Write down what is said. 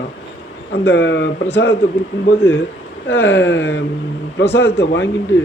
அந்த பிரசாதத்தை கொடுக்கும்போது பிரசாதத்தை வாங்கிட்டு.